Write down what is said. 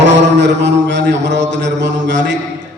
పోలవరం నిర్మాణం కానీ, అమరావతి నిర్మాణం కానీ,